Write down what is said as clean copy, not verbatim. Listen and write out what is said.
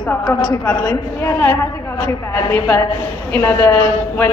Not gone too badly. Yeah, no, it hasn't gone too badly, but you know, when